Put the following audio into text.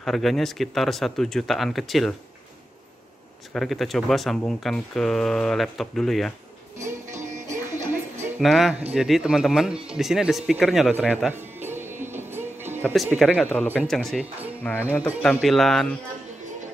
Harganya sekitar 1 jutaan kecil. Sekarang kita coba sambungkan ke laptop dulu ya. Nah, jadi teman-teman, di sini ada speakernya loh ternyata. Tapi speakernya nggak terlalu kenceng sih. Nah, ini untuk tampilan.